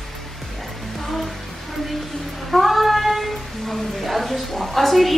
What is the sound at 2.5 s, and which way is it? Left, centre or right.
A woman's voice, centre.